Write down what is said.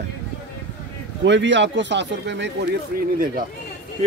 कोई भी आपको 700 रुपये में कोरियर फ्री नहीं देगा।